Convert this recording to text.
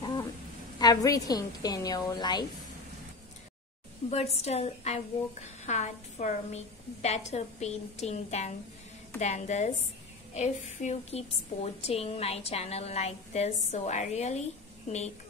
everything in your life. But still, I work hard for make better painting than this. If you keep supporting my channel like this, so I really make